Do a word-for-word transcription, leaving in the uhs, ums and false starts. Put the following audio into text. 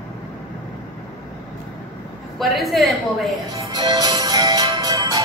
Acuérdense de mover.